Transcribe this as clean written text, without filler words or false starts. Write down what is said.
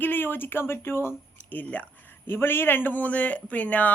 യോജിക്കാൻ പറ്റുമോ? ഇല്ല. ഇവൾ ഈ 2-3 പിന്നെ